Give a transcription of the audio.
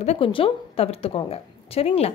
கொஞ்சம் தவிர்த்துக்கோங்க. சரிங்களா?